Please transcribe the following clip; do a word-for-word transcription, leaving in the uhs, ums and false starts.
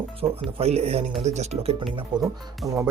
So அந்த file நீங்கள் வந்து ஜஸ்ட் லொக்கேட் பண்ணிங்கன்னா போதும், உங்கள் மொபைல்.